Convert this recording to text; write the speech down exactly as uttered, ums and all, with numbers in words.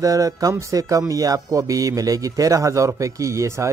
कम से कम ये आपको अभी मिलेगी तेरह हज़ार रुपये की ये सारी।